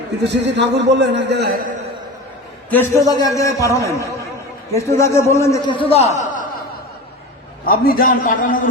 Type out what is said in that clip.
কিন্তু শ্রী শ্রী ঠাকুর বললেন এক জায়গায়, কেষ্টদাকে এক জায়গায় পাঠালেন। কেষ্টদাকে বললেন যে কেষ্টদা আপনি যান টাটানগর।